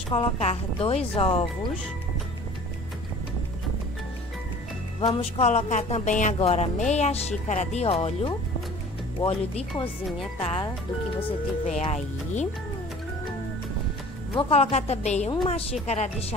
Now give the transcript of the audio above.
Colocar 2 ovos. Vamos colocar também agora meia xícara de óleo, o óleo de cozinha, tá? Do que você tiver aí. Vou colocar também uma xícara de chá.